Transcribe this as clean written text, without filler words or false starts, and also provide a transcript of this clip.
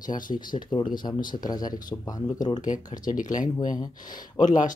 461 करोड़ के सामने 17,192 करोड़ के खर्चे डिक्लाइन हुए हैं। और लास्ट।